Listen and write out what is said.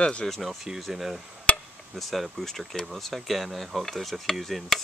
Because there's no fuse in the set of booster cables. Again, I hope there's a fuse in.